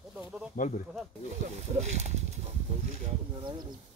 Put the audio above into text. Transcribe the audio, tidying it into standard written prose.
Mulberry.